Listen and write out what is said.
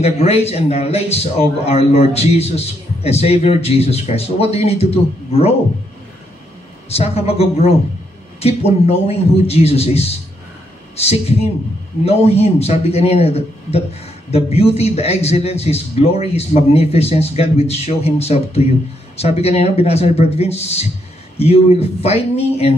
The grace and knowledge of our Lord Jesus and Savior Jesus Christ. So what do you need to do? Grow. Saan ka mag-grow? Keep on knowing who Jesus is. Seek Him. Know Him. Sabi kanina, the beauty, the excellence, His glory, His magnificence, God will show Himself to you. Sabi kanina, binasa ni Brother Vince, "You will find me and